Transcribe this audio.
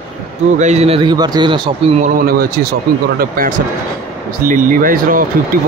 ତ ଗାଇଜ୍, ଇନେ ଦେଖିପାରୁଥିବେ, ଇନେ ସପିଂ ମଲ୍ ମାନେ ବି ଅଛି। Shopping କରଟେ pant shirt ଲିଭାଇସ୍‌ର 50।